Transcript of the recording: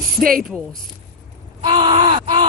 Staples.